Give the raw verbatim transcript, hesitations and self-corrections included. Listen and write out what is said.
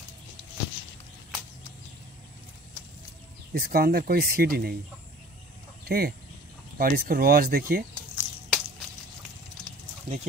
इसका अंदर कोई सीड नहीं, ठीक है। और इसको रस देखिए, देखिए।